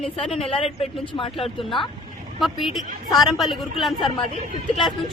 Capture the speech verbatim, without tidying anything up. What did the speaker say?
Sir, నేను ఎల్లారెడ్డిపేట నుంచి మాట్లాడుతున్నా. మా పీటీ సారంపల్లి గురుకులం సార్ మాది. ఫిఫ్త్ క్లాస్ నుంచి.